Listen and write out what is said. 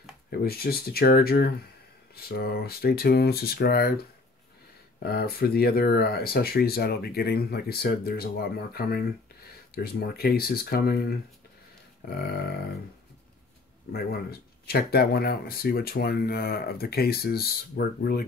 It was just a charger. So stay tuned, subscribe for the other accessories that I'll be getting. Like I said, there's a lot more coming. There's more cases coming. Might want to check that one out and see which one of the cases work really